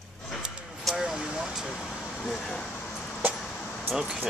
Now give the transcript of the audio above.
Fire all you want to. Yeah. Okay.